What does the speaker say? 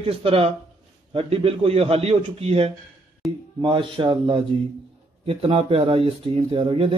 किस तरह हड्डी बिल्कुल ये खाली हो चुकी है। माशाअल्लाह जी, कितना प्यारा ये स्टीम तैयार हो। ये।